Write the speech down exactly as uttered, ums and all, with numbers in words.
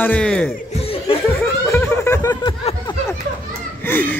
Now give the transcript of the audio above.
अरे।